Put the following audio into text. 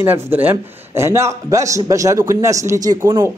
الف درهم. هنا باش هذوك الناس اللي تيكونوا.